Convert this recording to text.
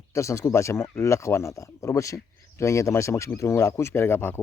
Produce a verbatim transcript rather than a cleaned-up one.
ઉત્તર સંસ્કૃત ભાષામાં લખવાના હતા, બરોબર છે? તો અહીંયા તમારી સમક્ષ મિત્રો હું રાખું છું પેરેગ્રાફ આખો.